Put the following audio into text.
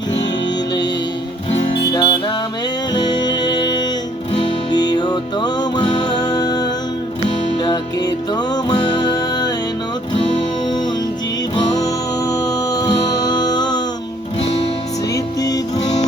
মিলে ডানা মেলে দিও তোমার ডাকে তোমায় নতুন জীবন। স্মৃতিগুলো।